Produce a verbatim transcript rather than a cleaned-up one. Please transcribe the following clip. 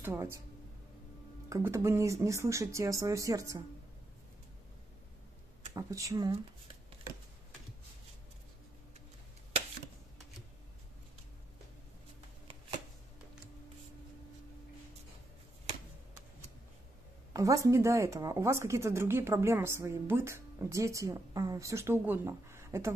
Как будто бы не, не слышите свое сердце. А почему? У вас не до этого. У вас какие-то другие проблемы свои. Быт, дети, все что угодно. Это